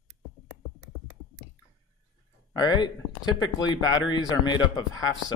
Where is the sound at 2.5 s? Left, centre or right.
Centre.